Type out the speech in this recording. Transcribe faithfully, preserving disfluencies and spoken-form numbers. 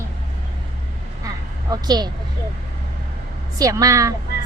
อ่ะ โอเค เสียงมา